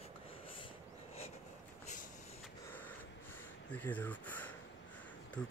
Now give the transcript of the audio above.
देखिए धूप।